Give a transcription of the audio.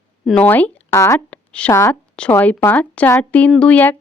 987654321।